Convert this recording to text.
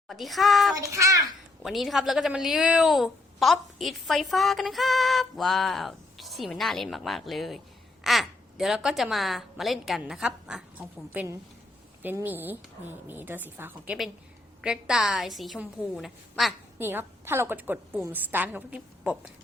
สวัสดีครับ สวัสดีค่ะ วันนี้นะครับเราก็จะมารีวิว Pop It ไฟฟ้ากันนะครับ ว้าวสีมันน่าเล่นมากๆเลยอ่ะเดี๋ยวเราก็จะมาเล่นกันนะครับอ่ะของผมเป็นหมีนี่หมีตัวสีฟ้าของเก๊เป็นกระต่ายสีชมพูนะมานี่ครับถ้าเรากดปุ่ม start ครับที่ปุ่ม